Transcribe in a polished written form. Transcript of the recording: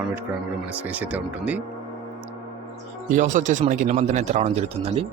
పెట్టుకోవడానికి కూడా మన స్పేస్ అయితే ఉంటుంది. ఈ హౌస్ వచ్చేసి మనకి ఇళ్ళ మధ్యన అయితే రావడం జరుగుతుందండి.